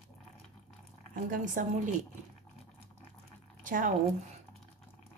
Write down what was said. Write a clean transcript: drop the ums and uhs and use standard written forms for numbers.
Hanggang sa muli. Ciao!